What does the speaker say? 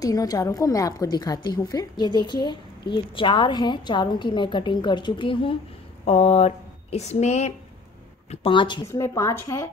तीनों चारों को मैं आपको दिखाती हूँ फिर। ये देखिए, ये चार हैं, चारों की मैं कटिंग कर चुकी हूँ और इसमें पांच हैं।